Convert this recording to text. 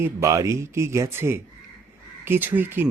বাড়ি কি গেছে, কিছুই কি।